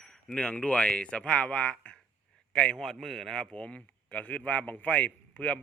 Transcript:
เนื่องด้วยสภาวะ ใกล้ฮอดมือนะครับผมก็คือว่าบั้งไฟเพื่อ